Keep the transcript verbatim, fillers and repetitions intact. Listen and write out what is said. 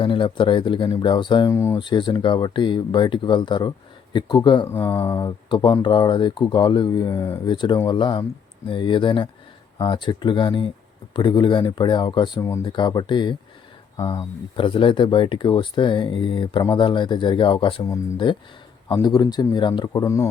కానీ లేకపోతే రైతులు కానీ ఇప్పుడు వ్యవసాయం సీజన్ కాబట్టి బయటికి వెళ్తారు. ఎక్కువగా తుఫాను రావడం, ఎక్కువ గాలులు వీచడం వల్ల ఏదైనా చెట్లు కానీ పిడుగులు కానీ పడే అవకాశం ఉంది. కాబట్టి ప్రజలైతే బయటికి వస్తే ఈ ప్రమాదాలు అయితే జరిగే అవకాశం ఉంది. అందు గురించి మీరందరూ కూడాను.